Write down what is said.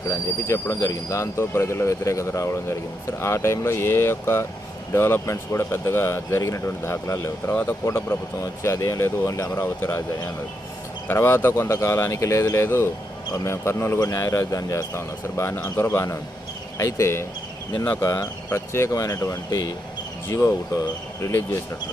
ఇక్కడ అని చెప్పి చెప్పడం జరిగింది. దాంతో ప్రజల వ్యతిరేకత రావడం జరిగింది. సరే, ఆ టైంలో ఏ యొక్క డెవలప్మెంట్స్ కూడా పెద్దగా జరిగినటువంటి దాఖలాలు లేవు. తర్వాత కూట ప్రభుత్వం వచ్చి అదేం లేదు, ఓన్లీ అమరావతి రాజధాని అన్నది. తర్వాత కొంతకాలానికి లేదు లేదు మేము కర్నూలు కూడా న్యాయ రాజధాని చేస్తా ఉన్నాం. సరే, బాగానే, అంతవరకు బాగానే ఉంది. అయితే నిన్న ఒక ప్రత్యేకమైనటువంటి జీవో ఒకటి రిలీజ్ చేసినట్టున్నారు.